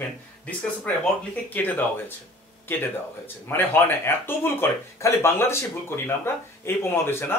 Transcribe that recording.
Discuss পর about লিখে কেটে দেওয়া হয়েছে, কেটে দেওয়া হয়েছে। মানে হয় না, এত ভুল করে, খালি বাংলাদেশে ভুল করি না আমরা, এই উপমহাদেশে না।